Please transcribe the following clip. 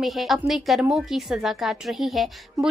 में है, अपने कर्मों की सजा काट रही है।